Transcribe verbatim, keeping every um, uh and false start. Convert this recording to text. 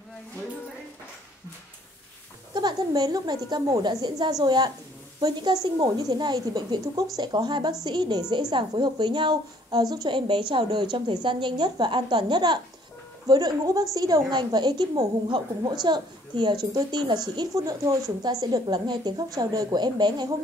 Các bạn thân mến, lúc này thì ca mổ đã diễn ra rồi ạ. Với những ca sinh mổ như thế này thì bệnh viện Thu Cúc sẽ có hai bác sĩ để dễ dàng phối hợp với nhau, giúp cho em bé chào đời trong thời gian nhanh nhất và an toàn nhất ạ. Với đội ngũ bác sĩ đầu ngành và ekip mổ hùng hậu cùng hỗ trợ thì chúng tôi tin là chỉ ít phút nữa thôi chúng ta sẽ được lắng nghe tiếng khóc chào đời của em bé ngày hôm nay.